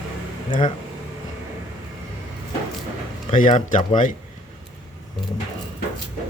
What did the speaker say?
นะฮะ พยายามจับไว้